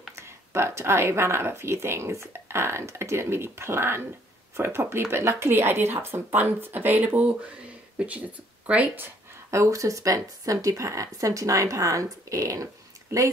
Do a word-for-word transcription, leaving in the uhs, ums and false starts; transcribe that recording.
But I ran out of a few things and I didn't really plan for it properly, but luckily I did have some funds available, which is great. I also spent seventy-nine pounds in